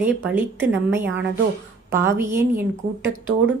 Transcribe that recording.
பழித்து நம்மை ஆனதோ? பாவியேன் என் கூட்டத்தொடும்.